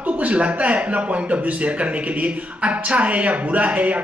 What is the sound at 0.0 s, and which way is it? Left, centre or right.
Speech, right.